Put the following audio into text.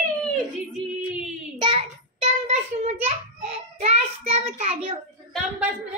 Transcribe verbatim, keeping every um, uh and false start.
जी जी। तुम बस मुझे रास्ता बता दियो। तुम बस मुझे।